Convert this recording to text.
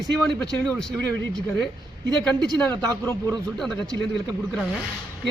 சீவானி பிரச்சனைன்னு ஒரு வீடியோ வெளியிட்டிருக்காரு. இதை கண்டித்து நாங்கள் தாக்குறோம் போகிறோம்னு சொல்லிட்டு அந்த கட்சியிலேருந்து விளக்கம் கொடுக்குறாங்க.